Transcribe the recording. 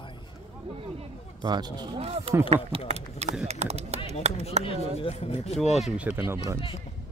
Patrz. Nie przyłożył się ten obrońca.